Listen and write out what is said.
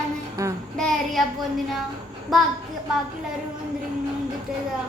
Diary. അപ്പൊ എന്തിനാ ബാക്കിയുള്ളവരും എന്തിനാ?